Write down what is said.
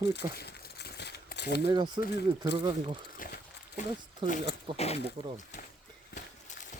그러니까 오메가3를 들어간 거 콜레스테롤 약도 하나 먹으라.